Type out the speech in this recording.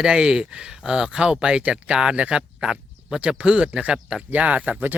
ได้ เข้าไปจัดการนะครับ ตัดวัชพืชนะครับ ตัดหญ้าตัดวัช